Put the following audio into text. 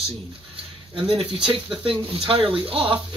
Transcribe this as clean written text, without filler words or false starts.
Scene. And then if you take the thing entirely off,